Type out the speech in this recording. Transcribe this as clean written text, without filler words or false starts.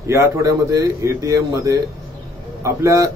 या आठवड्यामध्ये ATM मध्ये आपल्या.